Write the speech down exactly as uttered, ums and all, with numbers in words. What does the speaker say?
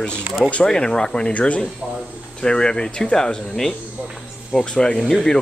Volkswagen in Rockaway, New Jersey. Today we have a two thousand eight Volkswagen New Beetle.